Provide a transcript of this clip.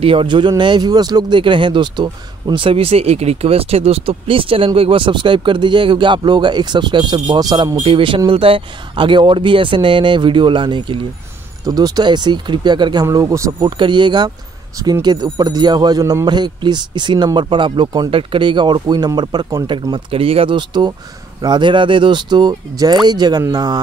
और जो जो नए व्यूअर्स लोग देख रहे हैं दोस्तों, उन सभी से एक रिक्वेस्ट है दोस्तों, प्लीज़ चैनल को एक बार सब्सक्राइब कर दीजिएगा, क्योंकि आप लोगों का एक सब्सक्राइब से बहुत सारा मोटिवेशन मिलता है आगे और भी ऐसे नए नए वीडियो लाने के लिए। तो दोस्तों ऐसे ही कृपया करके हम लोगों को सपोर्ट करिएगा। स्क्रीन के ऊपर दिया हुआ जो नंबर है, प्लीज़ इसी नंबर पर आप लोग कांटेक्ट करिएगा और कोई नंबर पर कांटेक्ट मत करिएगा दोस्तों। राधे राधे दोस्तों, जय जगन्नाथ।